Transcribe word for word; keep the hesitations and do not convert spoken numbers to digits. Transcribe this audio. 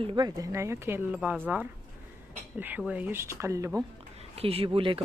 البعد هنايا كاين البازار، الحوايج تقلبوا، كيجيبوا les.